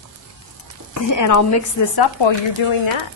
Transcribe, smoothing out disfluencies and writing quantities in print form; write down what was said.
And I'll mix this up while you're doing that.